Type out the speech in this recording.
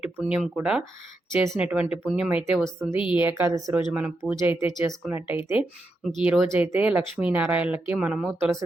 పుణ్యం కూడా చేసినటువంటి పుణ్యం అయితే వస్తుంది. ఈ ఏకాదశి రోజు మనం పూజ అయితే చేసుకున్నట్టయితే. ఇంక ఈ రోజు అయితే లక్ష్మీనారాయణలకి మనము తులసి.